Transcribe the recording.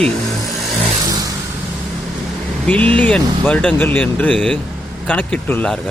Billion வருடங்கள் என்று கணக்கிட்டுள்ளார்கள்.